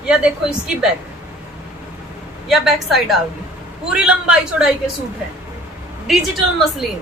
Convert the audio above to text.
या देखो इसकी बैक, या बैक साइड आओगी, पूरी लंबाई चौड़ाई के सूट है, डिजिटल मसलिन।